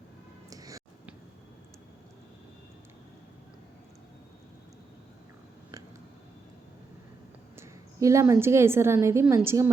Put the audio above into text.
ఇలా మంచిగా ఎసరు అనేది మంచిగా.